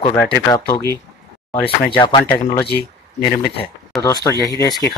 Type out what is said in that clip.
आपको बैटरी प्राप्त होगी और इसमें जापान टेक्नोलॉजी निर्मित है। तो दोस्तों यही थी इसकी।